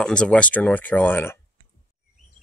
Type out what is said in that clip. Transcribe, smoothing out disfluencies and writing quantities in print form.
Mountains of western North Carolina.